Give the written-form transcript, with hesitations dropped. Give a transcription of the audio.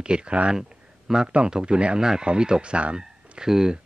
เกียจคร้านมักต้องตกอยู่ในอำนาจของวิตกสามคือ